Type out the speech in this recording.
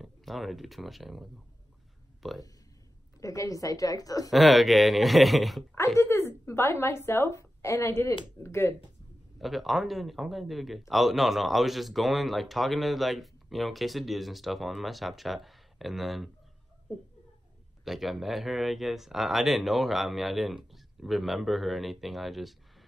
I don't really do too much anymore though. But You're getting sidetracked. Okay, anyway. I did this by myself and I did it good. Okay, I'm gonna do it good. Oh no, I was just going like talking to like, you know, quesadillas and stuff on my Snapchat, and then like I met her, I guess. I didn't know her. I mean, I didn't remember her or anything. I just